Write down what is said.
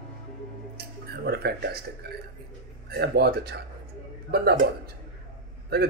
What a fantastic guy. यार बहुत अच्छा बंदा, बहुत अच्छा।